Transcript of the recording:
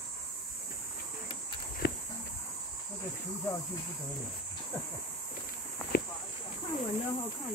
这个吃下去不得了。看稳了后看。